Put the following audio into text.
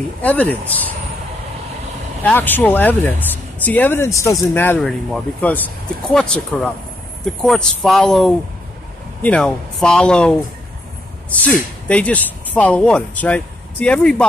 Evidence. Actual evidence. See, evidence doesn't matter anymore because the courts are corrupt. The courts follow suit. They just follow orders, right? See, everybody.